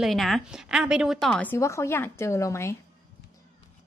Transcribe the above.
เลยนะ อ่ะไปดูต่อซิว่าเขาอยากเจอเราไหม